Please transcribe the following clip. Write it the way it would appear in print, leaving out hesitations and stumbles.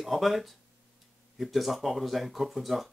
Arbeit? Hebt der Sachbearbeiter seinen Kopf und sagt,